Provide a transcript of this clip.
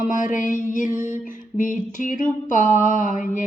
தாமரையில் வீற்றிருப்பாய்.